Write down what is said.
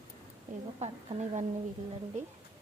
ఇగో పక్కన ఇవన్నీ వీళ్ళండి.